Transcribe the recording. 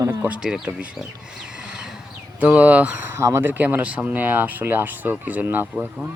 অনেক কষ্টের একটা বিষয়। তো আমাদের ক্যামেরার সামনে আসলে আসছো কি জন্য আপু এখন?